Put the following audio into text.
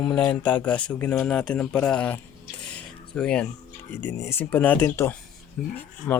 Mula yung tagas. So ginawa natin ng paraan. So ayan, idinisin pa natin to.